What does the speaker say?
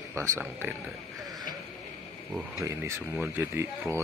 Pasang tenda. Ini semua jadi.